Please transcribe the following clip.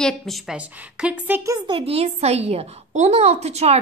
75. 48 dediğin sayıyı 16 çarpı